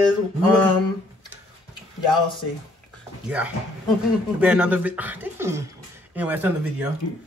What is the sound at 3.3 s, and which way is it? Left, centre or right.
Speech, centre.